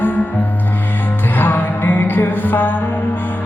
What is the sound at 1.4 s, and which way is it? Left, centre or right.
Music, left.